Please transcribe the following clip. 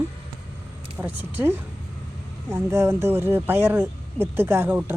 பறிச்சிட்டு அங்கே வந்து ஒரு பயறு வித்துக்காக விட்டுருந்தோம்.